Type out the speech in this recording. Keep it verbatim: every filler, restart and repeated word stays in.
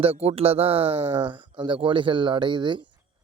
இந்த கூட்டில் தான் அந்த கோழிகள் அடையுது.